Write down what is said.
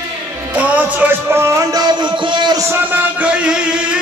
پانٛژھ ٲسۍ پانڈو کھور سنا گٔے۔